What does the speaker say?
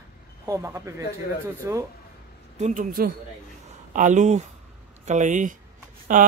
Home ah ka pe ve thin a, chu chu tun tum chu alu ka lei a.